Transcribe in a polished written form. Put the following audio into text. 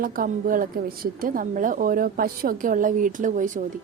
കമ്പുകളൊക്കെ വെച്ചിട്ട് നമ്മൾ ഓരോ പശുവൊക്കെ ഉള്ള വീട്ടിൽ പോയി ചോദിക്കും.